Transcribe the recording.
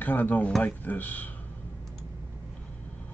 Kind of don't like this.